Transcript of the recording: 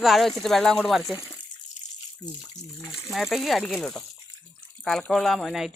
താഴെ വെച്ചിട്ട് വെള്ളം അങ്ങോട്ട് മറിച്ച് മേത്തേക്ക് അടിക്കല്ലോ കേട്ടോ. കലക്കമുള്ള നൈറ്റ്.